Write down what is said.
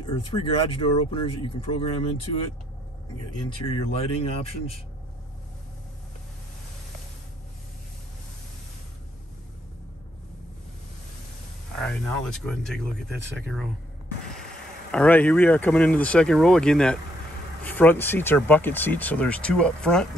Or three garage door openers that you can program into it. You got interior lighting options. All right, now let's go ahead and take a look at that second row. All right, here we are coming into the second row. Again, that front seats are bucket seats, so there's two up front.